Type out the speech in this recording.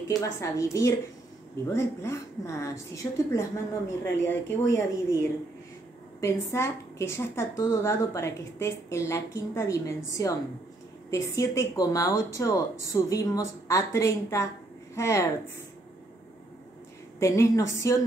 Qué vas a vivir? Vivo del plasma. Si yo estoy plasmando mi realidad, ¿de qué voy a vivir? Pensá que ya está todo dado para que estés en la quinta dimensión. De 7,8 subimos a 30 Hz. ¿Tenés noción?